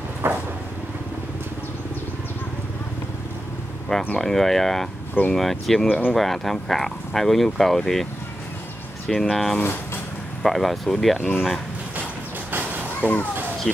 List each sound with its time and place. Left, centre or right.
0.2 s vehicle: right
4.2 s speech: centre
5.9 s speech: left
6.1 s speech: centre
13.0 s speech: left